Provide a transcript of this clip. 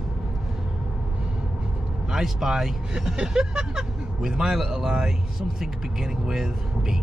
I spy with my little eye something beginning with B.